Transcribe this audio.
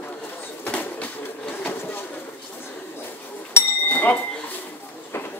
Стоп.